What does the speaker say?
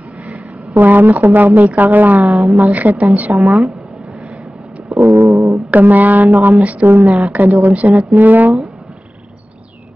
הוא היה מחובר בעיקר למערכת הנשמה. הוא גם היה נורא מסטול מהכדורים שנתנו לו.